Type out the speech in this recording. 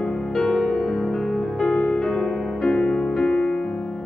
(no speech)